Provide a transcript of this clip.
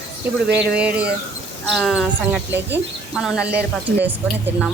ఇప్పుడు వేడి వేడి సంగట్లేకి మనం నల్లేరు పచ్చడి వేసుకొని తిన్నాము.